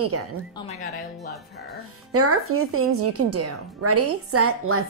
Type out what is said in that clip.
Vegan. Oh my God, I love her. There are a few things you can do. Ready, set, let's